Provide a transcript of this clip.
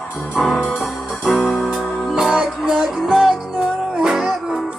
Knock, knock, knock on heaven's.